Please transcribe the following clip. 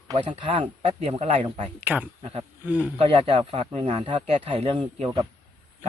ไว้ข้างๆแป๊บเดียวมันก็ไหลลงไป ครับ นะครับ อืม ก็อยากจะฝากหน่วยงานถ้าแก้ไขเรื่องเกี่ยวกับ